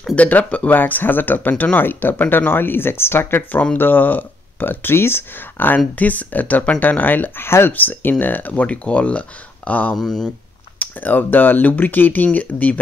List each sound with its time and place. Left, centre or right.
0.1 s speech: left
9.9 s speech: centre
10.8 s speech: left